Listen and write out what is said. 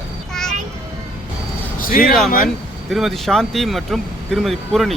ஸ்ரீராமன், திருமதி சாந்தி மற்றும் திருமதி பூரணி.